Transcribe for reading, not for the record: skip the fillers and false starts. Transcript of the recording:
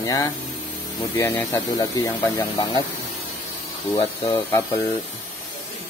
Kemudian yang satu lagi yang panjang banget buat ke kabel.